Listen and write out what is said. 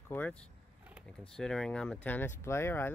Courts. And considering I'm a tennis player, I